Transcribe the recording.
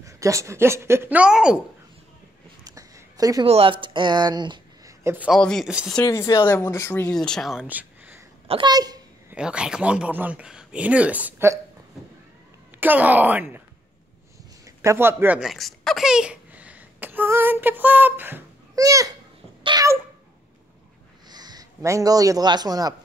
Yes, yes, yes, no! 3 people left, and if the 3 of you fail, then we'll just redo the challenge. Okay. Okay, come on, Bon. We can do this. Come on! Piplup, you're up next. Okay. Come on, Piplup. Yeah. Ow! Mangle, you're the last one up.